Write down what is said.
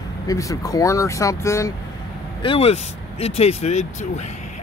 Maybe some corn or something. It tasted,